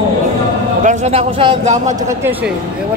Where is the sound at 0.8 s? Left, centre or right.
Right.